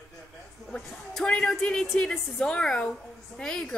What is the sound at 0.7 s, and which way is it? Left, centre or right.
A woman's voice, centre.